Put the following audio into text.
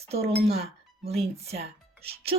Сторона млинця, що